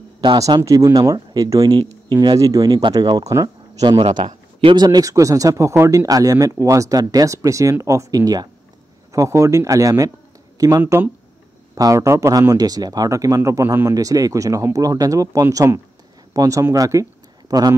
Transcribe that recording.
The Assam Tribune নামৰ এই দৈনিক ইংৰাজী দৈনিক বাতৰি কাকতখনৰ জন্মদাতা। ইয়াৰ পিছত নেক্সট কুৱেশ্যন আছে, Fakhruddin Ali Ahmed was the dash President of India. Fakhruddin Ali Ahmed কিমানতম ভাৰতৰ প্ৰধানমন্ত্ৰী আছিলে? ভাৰতৰ কিমানতম প্ৰধানমন্ত্ৰী আছিলে? এই কুৱেশ্যনৰ সম্পূৰ্ণ শুদ্ধ হ'ব পঞ্চমগৰাকী প্ৰধানমন্ত্ৰী।